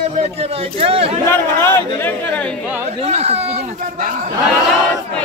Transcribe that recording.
लेके रहेंगे.